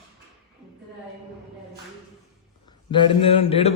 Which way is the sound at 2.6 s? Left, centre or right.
Centre.